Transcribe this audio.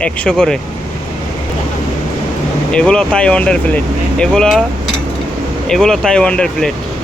100 করে। এগুলো তাইওয়ানের প্লেট, এগুলো তাইওয়ানের প্লেট।